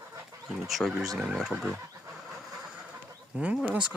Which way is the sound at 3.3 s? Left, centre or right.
Centre.